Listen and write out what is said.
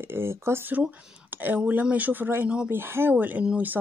كسره، ولما يشوف الرأي ان هو بيحاول انه.